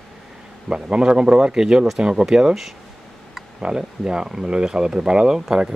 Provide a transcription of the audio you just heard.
Vale, vamos a comprobar que yo los tengo copiados. Vale, ya me lo he dejado preparado para que